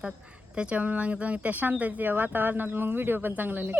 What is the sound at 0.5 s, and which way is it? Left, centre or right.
Speech, right.